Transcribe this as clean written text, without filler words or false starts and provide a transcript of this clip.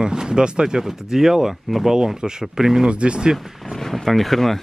Достать это одеяло на баллон, потому что при минус 10 там ни хрена.